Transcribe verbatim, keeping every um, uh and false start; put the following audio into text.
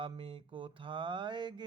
আমি কোথায়।